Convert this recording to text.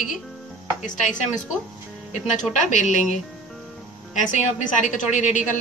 इस टाइप से हम इसको इतना छोटा बेल लेंगे। ऐसे ही हम अपनी सारी कचौड़ी रेडी कर।